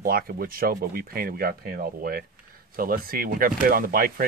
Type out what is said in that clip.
Black it would show, but we painted, we got painted all the way. So let's see, we're gonna put it on the bike frame.